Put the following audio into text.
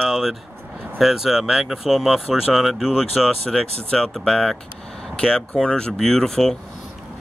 Solid. Has MagnaFlow mufflers on it, dual exhaust that exits out the back. Cab corners are beautiful.